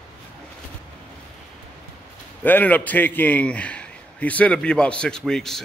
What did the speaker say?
That ended up taking, he said it'd be about 6 weeks.